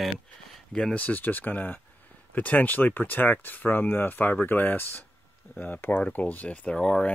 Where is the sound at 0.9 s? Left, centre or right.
Left.